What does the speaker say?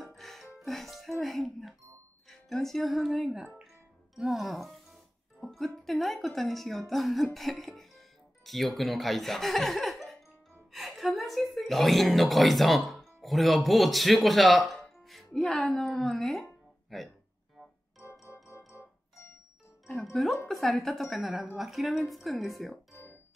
どうしたらいいの？どうしようもないな。もう、送ってないことにしようと思って。記憶の改ざん。悲しすぎる。 LINE の改ざん。これは某中古車。いや、もうね。はい。なんかブロックされたとかならもう諦めつくんですよ。